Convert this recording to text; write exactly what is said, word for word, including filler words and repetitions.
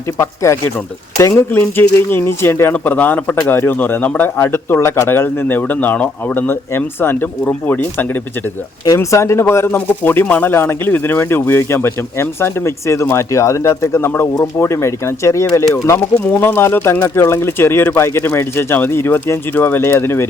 പക്കയാക്കിയിട്ടുണ്ട്. തെങ്ങ് ക്ലീൻ ചെയ്ത് കഴിഞ്ഞാൽ ഇനി ചെയ്യേണ്ടതാണ് പ്രധാനപ്പെട്ട കാര്യം എന്ന് പറയുന്നത്, നമ്മുടെ അടുത്തുള്ള കടകളിൽ നിന്ന് എവിടെ നിന്നാണോ അവിടെ നിന്ന് എംസാൻഡും ഉറുമ്പ് പൊടിയും സംഘടിപ്പിച്ചെടുക്കുക. എംസാൻഡിന് പകരം നമുക്ക് പൊടി മണലാണെങ്കിലും ഇതിനു വേണ്ടി ഉപയോഗിക്കാൻ പറ്റും. M sand mix ചെയ്ത് മാറ്റുക. അതിന്റെ അകത്തേക്ക് നമ്മുടെ ഉറുമ്പ് പൊടി മേടിക്കണം. ചെറിയ വിലയേ ഉള്ളൂ. നമുക്ക് മൂന്നോ നാലോ തെങ്ങൊക്കെ ഉള്ളെങ്കിൽ ചെറിയൊരു പാക്കറ്റ് മേടിച്ച് വെച്ചാൽ മതി. ഇരുപത്തിയഞ്ച് രൂപ വിലയെ അതിന് വരും.